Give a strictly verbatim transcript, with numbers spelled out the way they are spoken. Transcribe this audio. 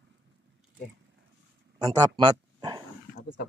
Oke. Mantap, Mat. Aku.